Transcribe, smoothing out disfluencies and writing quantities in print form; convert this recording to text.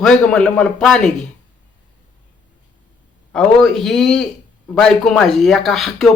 होय ग म्हणलं, मला पाणी घे. अहो, ही बायको माझी एका हाकेव.